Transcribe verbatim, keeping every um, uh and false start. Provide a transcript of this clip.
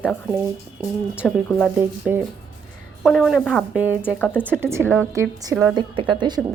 তখন এই ছবিগুলো দেখবে, মনে মনে ভাববে যে কত ছোট ছিল, কিউট ছিল, দেখতে কত সুন্দর।